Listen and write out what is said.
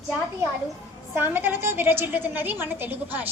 జాతీయాలు, సామెతలతో విరజిల్లుతున్నది మన తెలుగు భాష.